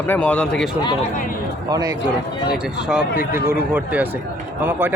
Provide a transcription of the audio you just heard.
আপনার মহাজন থেকে শুনতে হবে। অনেক গরু, এই যে সব দিক দিয়ে গরু ভর্তি আছে। মামা কয়টা?